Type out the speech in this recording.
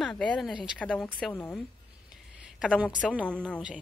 Primavera, né, gente? Cada uma com seu nome. Cada uma com seu nome, não, gente.